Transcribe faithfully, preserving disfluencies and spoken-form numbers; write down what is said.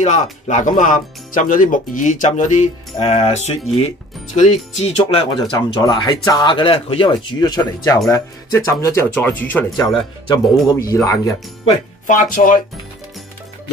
啦。嗱咁啊，浸咗啲木耳，浸咗啲誒雪耳，嗰啲枝竹咧我就浸咗啦。係炸嘅咧，佢因為煮咗出嚟之後咧，即係浸咗之後再煮出嚟之後咧，就冇咁易爛嘅。喂，發菜。